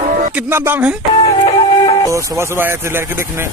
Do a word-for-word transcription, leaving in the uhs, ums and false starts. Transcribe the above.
कितना दाम है? तो सुबह सुबह आए थे लड़की देखने।